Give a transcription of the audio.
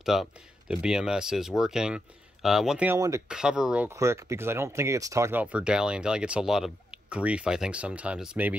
Up. The BMS is working. One thing I wanted to cover real quick, because I don't think it gets talked about for Daly, and Daly gets a lot of grief, I think sometimes. It's maybe